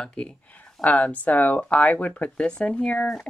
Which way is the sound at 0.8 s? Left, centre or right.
Left.